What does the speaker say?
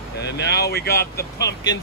And now we got the pumpkin